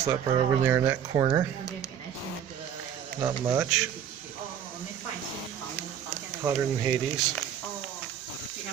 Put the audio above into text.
Slept right over there in that corner. Not much. Hotter than Hades.